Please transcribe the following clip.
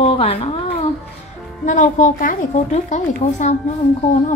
Và nó lâu khô, cái thì khô trước, cái thì khô sau, nó không khô, nó.